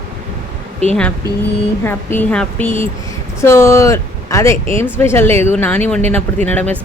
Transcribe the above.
Happy happy happy happy. So అదే ఏం special లేదు, నాని వండినప్పుడు తినడమే.